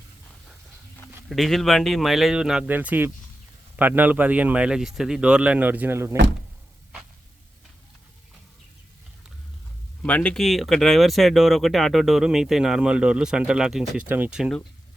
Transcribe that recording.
Diesel బండి, mileage నాకు తెలిసి 14-15 మైలేజ్ ఇస్తుంది. డోర్లు అన్నీ ఒరిజినల్ ఉన్నాయి. బండికి ఒక driver side door ఒకటి, ఆటో డోరు, మిగతా నార్మల్ డోర్లు. Centre locking system ఇచ్చిండు.